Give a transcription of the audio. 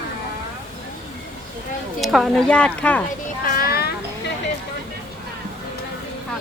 ขออนุญาตค่ะ สวัสดีค่ะ